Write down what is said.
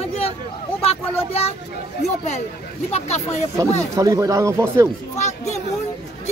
Mande yon bakolodè, yon pèl. Li pap ka fè anyen pou mwen. Sa vle di fò yo ta ranfòse w. Fò gen moun.